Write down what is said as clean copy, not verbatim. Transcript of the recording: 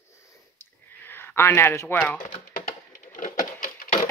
On that as well.